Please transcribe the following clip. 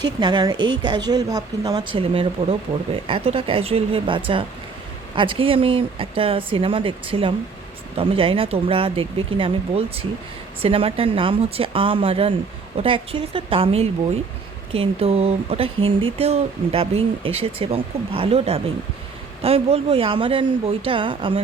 ঠিক না, কারণ এই ক্যাজুয়াল ভাব কিন্তু আমার ছেলেমেয়ের ওপরেও পড়বে। এতটা ক্যাজুয়াল হয়ে বাঁচা। আজকেই আমি একটা সিনেমা দেখছিলাম, তো আমি জানি না তোমরা দেখবে কি না, আমি বলছি। সিনেমাটার নাম হচ্ছে আমারন। ওটা অ্যাকচুয়ালি একটা তামিল বই, কিন্তু ওটা হিন্দিতেও ডাবিং এসেছে এবং খুব ভালো ডাবিং। তো আমি বলবো এই আমারন বইটা আমার।